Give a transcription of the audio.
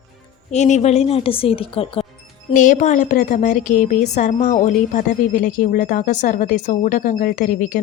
இனி வெளிநாட்டு செய்திகள். நேபாள பிரதமர் KP Sharma ஒலி பதவி விலகியுள்ளதாக சர்வதேச ஊடகங்கள் தெரிவிக்கின்றன.